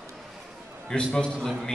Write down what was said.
You're supposed to look mean.